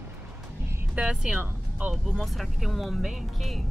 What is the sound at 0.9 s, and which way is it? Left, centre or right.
Speech, centre.